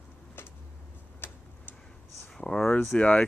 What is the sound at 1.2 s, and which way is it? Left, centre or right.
Tick-tock, left.